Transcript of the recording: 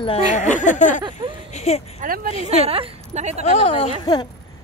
Alam ba ni Sarah? Nakita ka na ba niya?